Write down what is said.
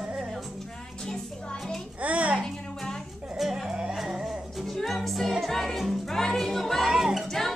Else? Dragon. Riding. Riding in a wagon. Did you ever see a dragon riding a wagon down?